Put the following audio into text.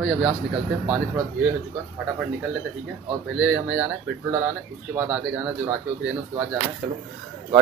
भाई अब यहाँ से निकलते हैं, पानी थोड़ा धीरे हो चुका है, फटाफट निकल लेते हैं, ठीक है। और पहले हमें जाना है पेट्रोल डलाने, उसके बाद आगे जाना है जो राखी वाखी लेना, उसके बाद जाना है। चलो।